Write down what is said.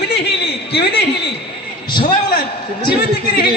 হিলি কিমিনি হিলি, সবাই বলেন চিমিতি কিনি হিলি।